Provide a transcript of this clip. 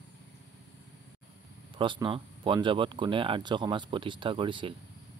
প্ৰশ্ন, পঞ্জাৱত কোনে আৰ্য সমাজ প্ৰতিষ্ঠা কৰিছিল?